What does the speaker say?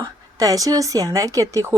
แต่ชื่อเสียงและเกียรติคุณ